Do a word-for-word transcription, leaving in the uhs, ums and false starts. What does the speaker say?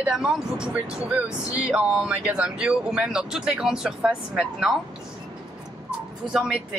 D'amande, vous pouvez le trouver aussi en magasin bio ou même dans toutes les grandes surfaces maintenant. Vous en mettez.